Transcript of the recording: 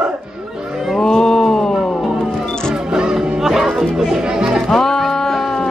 Oh. Ah.